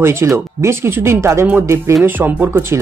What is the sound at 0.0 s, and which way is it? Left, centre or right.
Speech, right.